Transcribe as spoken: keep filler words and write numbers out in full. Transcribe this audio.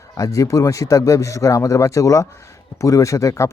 আর যে পরিমাণ শীত থাকবে, বিশেষ করে আমাদের বাচ্চাগুলো পরিবেশের সাথে খাপ।